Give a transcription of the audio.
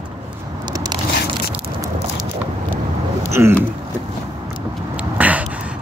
うん。